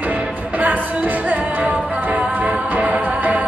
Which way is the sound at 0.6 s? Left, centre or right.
Right.